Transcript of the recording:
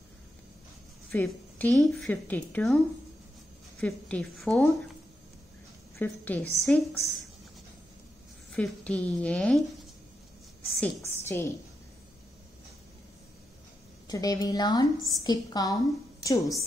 50, 52, 54, 56, 58, 60. Today we learn skip count 2s.